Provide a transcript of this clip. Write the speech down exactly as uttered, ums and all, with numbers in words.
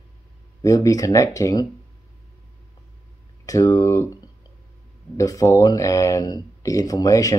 will be connecting to the phone and the information.